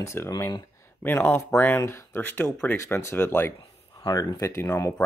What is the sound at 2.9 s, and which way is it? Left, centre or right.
Speech, left.